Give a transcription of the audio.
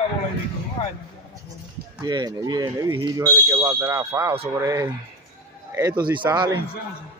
Viene, viene, Vigilio se le quedó atrás, fao sobre él. Esto sí sale.